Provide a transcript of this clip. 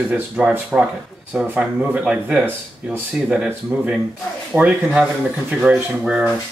This drive sprocket. So if I move it like this, you'll see that it's moving. Or you can have it in a configuration where